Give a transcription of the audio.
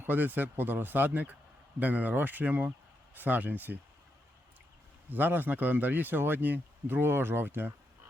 Знаходиться плодорозсадник, де ми вирощуємо саджанці. Зараз на календарі сьогодні 2 жовтня.